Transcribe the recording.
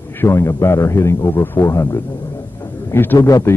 showing a batter hitting over 400. He's still got the